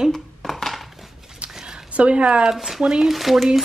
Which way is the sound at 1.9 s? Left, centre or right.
Right.